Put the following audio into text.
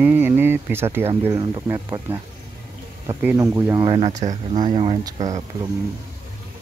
Ini bisa diambil untuk netpotnya, tapi nunggu yang lain aja karena yang lain juga belum.